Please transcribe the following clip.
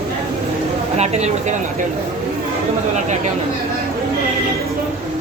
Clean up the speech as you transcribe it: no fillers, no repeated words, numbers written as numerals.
అన్న అట్టే నిలబడి అన్న, అట్టే కుటుంబ సభ్యులు అట్టే అట్టే ఉన్నారు.